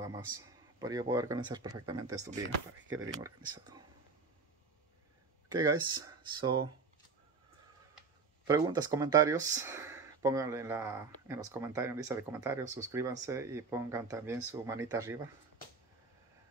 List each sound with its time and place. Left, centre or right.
0.7 s speech: centre
5.5 s speech: centre
8.5 s speech: centre